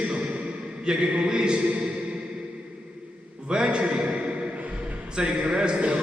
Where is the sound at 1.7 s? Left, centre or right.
Right.